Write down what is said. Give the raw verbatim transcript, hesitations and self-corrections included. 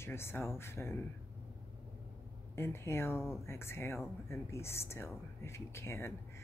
Yourself and inhale, exhale, and be still if you can.